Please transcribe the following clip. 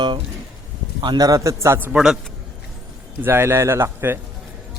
अंधारातच चाचपडत जायला यायला लागतंय.